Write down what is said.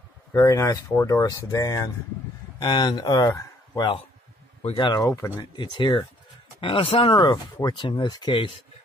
Very nice four-door sedan. And, well, we got to open it. It's here. And a sunroof, which in this case